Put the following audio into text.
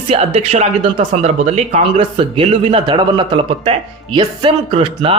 ಅಧ್ಯಕ್ಷರಾಗಿದ್ದಂಥ ಸಂದರ್ಭದಲ್ಲಿ ಕಾಂಗ್ರೆಸ್ ಗೆಲುವಿನ ದಡವನ್ನ ತಲುಪುತ್ತೆ. SM Krishna.